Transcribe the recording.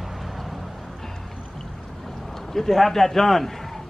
Good to have that done.